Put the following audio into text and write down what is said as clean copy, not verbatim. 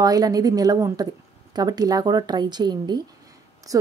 Oil అనేది నిలవ ఉంటుంది. కాబట్టి ఇలా కూడా ట్రై చేయండి. సో